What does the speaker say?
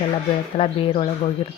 ಎಲ್ಲ ಬೀಳುತ್ತಲ್ಲ, ಬೇರೊಳಗೆ ಹೋಗಿರುತ್ತೆ.